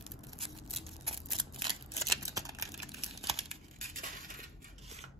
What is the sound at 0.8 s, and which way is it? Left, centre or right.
Scissors, right.